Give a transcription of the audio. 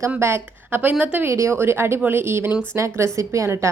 Welcome back. അപ്പോൾ ഇന്നത്തെ video ഒരു അടിപൊളി ഈവനിങ് സ്നാക്ക് റെസിപ്പിയാണ് കേട്ടോ.